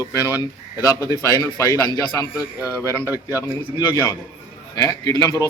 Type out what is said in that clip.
മേനോൻ യഥാർത്ഥത്തിൽ final file അഞ്ചാം സ്ഥാനത്ത് വരേണ്ട വ്യക്തിയാണെന്ന് നിങ്ങൾ ചിന്തിച്ച് നോക്കിയാൽ മതി. കിടിലം ഫിറോസ്.